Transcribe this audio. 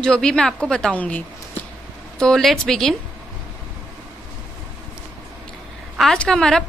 जो भी मैं आपको बताऊंगी। तो let's begin. आज का हमारा